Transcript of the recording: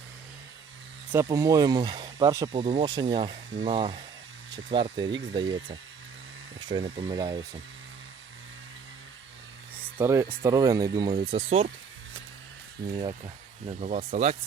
Це, по-моєму, перше плодоношення на четвертий рік, здається, якщо я не помиляюся. Старовинний, думаю, це сорт. Ніяка не нова селекція.